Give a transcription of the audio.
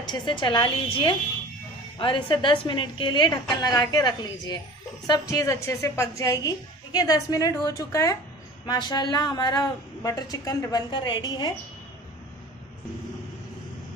अच्छे से चला लीजिए और इसे 10 मिनट के लिए ढक्कन लगा के रख लीजिए। सब चीज़ अच्छे से पक जाएगी। ठीक है, 10 मिनट हो चुका है। माशाल्लाह हमारा बटर चिकन बनकर रेडी है।